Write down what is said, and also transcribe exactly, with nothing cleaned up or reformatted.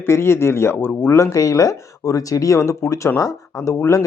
பெரிய தேலியா. ஒரு உள்ளங்கையில் ஒரு செடியை வந்து பிடிச்சோன்னா அந்த உள்ளங்கை.